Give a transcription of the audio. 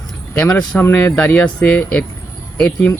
ক্যামেরার সামনে দাঁড়িয়ে আছে এক এতিম।